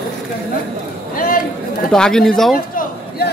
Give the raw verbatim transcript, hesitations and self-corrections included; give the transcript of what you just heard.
একটু আগে নিয়ে যাও।